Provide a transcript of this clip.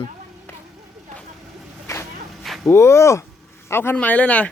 โอ้เอาคันใหม่เลยนะ